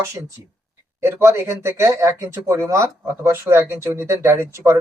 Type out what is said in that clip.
10 ইঞ্চি। এরপর এখান থেকে 1 ইঞ্চি পরিমাণ অথবা 1.25 ইঞ্চি নিতেন, 1.5 ইঞ্চি।